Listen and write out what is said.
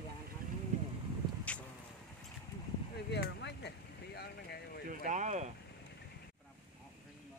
វាមិនទេពីអង្គហ្នឹងហើយ។ ជឿតើ។